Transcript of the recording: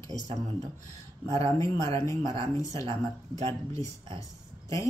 Kayo sa mundo. Maraming maraming maraming salamat. God bless us. Thank